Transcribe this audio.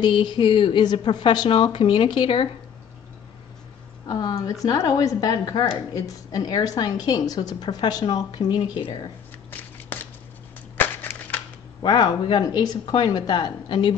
Who is a professional communicator. It's not always a bad card. It's an air sign king, so it's a professional communicator. Wow, we got an ace of coin with that. A new